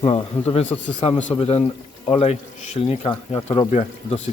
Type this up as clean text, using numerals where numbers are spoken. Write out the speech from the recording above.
No to więc odsysamy sobie ten olej z silnika. Ja to robię dosyć.